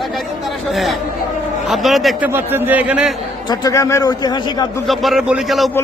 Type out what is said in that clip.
হ্যাঁ, আপনারা দেখতে পাচ্ছেন যে এখানে চট্টগ্রামের ঐতিহাসিক আব্দুল জব্বারের বলি খেলা।